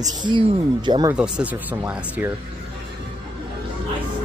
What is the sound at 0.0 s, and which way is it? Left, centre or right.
Speech, centre.